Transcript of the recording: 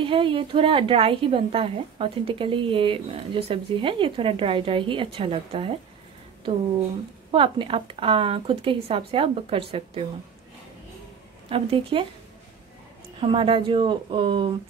है ये थोड़ा ड्राई ही बनता है ऑथेंटिकली। ये जो सब्ज़ी है ये थोड़ा ड्राई ड्राई ही अच्छा लगता है, तो वो अपने आप खुद के हिसाब से आप कर सकते हो। अब देखिए हमारा जो।